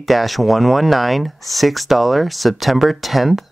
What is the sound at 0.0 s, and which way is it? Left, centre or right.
Speech, centre.